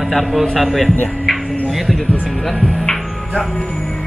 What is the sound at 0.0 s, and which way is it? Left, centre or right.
Speech, centre.